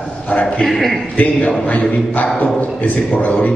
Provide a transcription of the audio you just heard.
Para que tenga un mayor impacto ese corredor.